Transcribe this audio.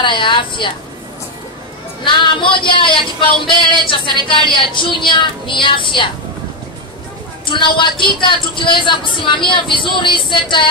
Ya afya. Na moja ya kipaumbele cha serikali ya Chunya ni afya. Tuna uhakika tukiweza kusimamia vizuri sekta ya